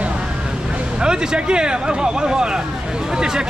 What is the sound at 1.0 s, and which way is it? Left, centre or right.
Speech, centre.